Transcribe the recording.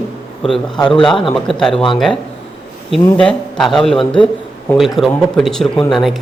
ஒரு அருளாக நமக்கு தருவாங்க. இந்த தகவல் வந்து உங்களுக்கு ரொம்ப பிடிச்சிருக்கும்னு நினைக்கிறேன்.